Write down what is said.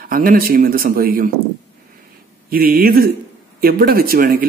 അങ്ങനെ ചെയ്യുമ്പോൾ എന്ത് സംഭവിക്കും? ഇത് എവിടെ വെച്ച് വേണമെങ്കിലും.